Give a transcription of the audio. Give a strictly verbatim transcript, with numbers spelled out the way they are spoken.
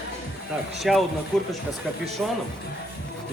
Так, ще одна курточка з капюшоном.